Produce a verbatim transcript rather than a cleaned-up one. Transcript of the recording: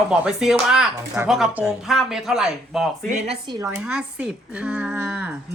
บอกไปซิว่าเฉพาะกระโปรงผ้าเมตรเท่าไหร่บอกซิ เมตรละ สี่ร้อยห้าสิบ ค่ะ